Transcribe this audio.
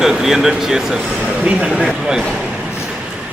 300 chairs, sir. 300. Right.